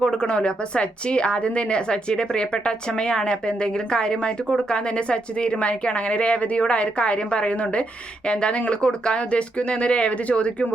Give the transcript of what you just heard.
കൊടുക്കണമല്ലോ. അപ്പൊ സച്ചി ആദ്യം തന്നെ സച്ചിയുടെ പ്രിയപ്പെട്ട അച്ഛമ്മയാണ്. അപ്പൊ എന്തെങ്കിലും കാര്യമായിട്ട് കൊടുക്കാൻ തന്നെ സച്ചി തീരുമാനിക്കുകയാണ്. അങ്ങനെ രേവതിയോട് ആ ഒരു കാര്യം പറയുന്നുണ്ട്. എന്താ നിങ്ങൾ കൊടുക്കാൻ ഉദ്ദേശിക്കുന്നതെന്ന് രേവതി ചോദിക്കുമ്പോൾ